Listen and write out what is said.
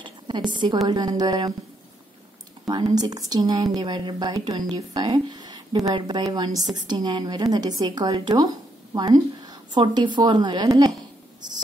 That is equal to എന്ത് വരും? 169 divided by 25 divide by 169 വരും. That is equal to 144 എന്ന് വരും, അല്ലേ?